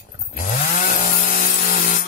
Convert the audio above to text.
(no speech)